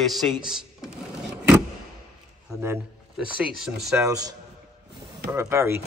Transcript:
Seats, and then the seats themselves are a very